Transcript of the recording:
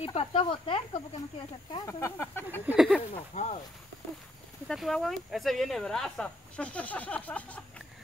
Y patojo terco porque no quiere hacer caso, ¿no? Enojado. ¿Está tu agua, ven? Ese viene brasa.